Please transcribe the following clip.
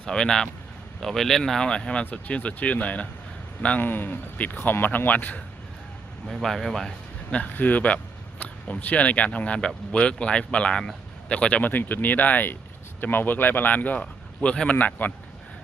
สระว่ายน้ำเราไปเล่นน้ำหน่อยให้มันสดชื่นสดชื่นหน่อยนะ นั่งติดคอมมาทั้งวัน ไม่ไหวไม่ไหวนะคือแบบ ผมเชื่อในการทำงานแบบ work life balance นะ แต่กว่าจะมาถึงจุดนี้ได้จะมา work life balance ก็ work ให้มันหนักก่อน